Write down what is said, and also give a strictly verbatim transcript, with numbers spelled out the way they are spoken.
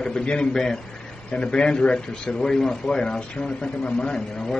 A beginning band. And the band director said, "What do you want to play?" And I was trying to think in my mind, you know, what.